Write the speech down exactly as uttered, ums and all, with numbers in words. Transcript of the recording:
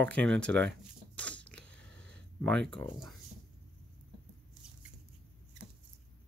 All came in today. Michael.